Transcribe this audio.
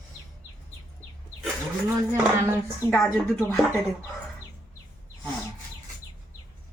ওগুলো যে মানুষ। গাজর দুটো ভাতে দেবো। হ্যাঁ।